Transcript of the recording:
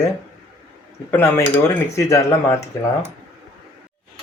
இப்போ நம்ம இதை ஒரு மிக்சி ஜாரில் மாற்றிக்கலாம்.